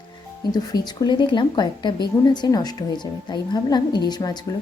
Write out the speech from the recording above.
কিন্তু ফ্রিজ খুলে দেখলাম কয়েকটা বেগুন আছে, নষ্ট হয়ে যাবে, তাই ভাবলাম ইলিশ মাছগুলো।